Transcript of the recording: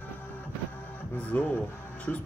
So, tschüss.